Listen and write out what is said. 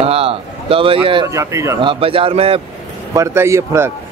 हाँ, तब ये जाते ही जाते। हाँ, बाजार में पड़ता है ये फर्क।